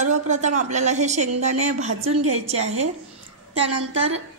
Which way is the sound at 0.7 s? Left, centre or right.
Centre.